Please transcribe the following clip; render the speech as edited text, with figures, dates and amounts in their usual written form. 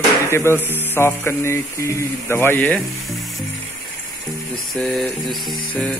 Vegetables साफ करने की दवाई है, जिससे।